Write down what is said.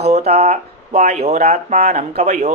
होता वायोरात्मानं कवयो।